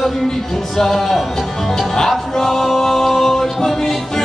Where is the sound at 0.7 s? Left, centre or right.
Centre.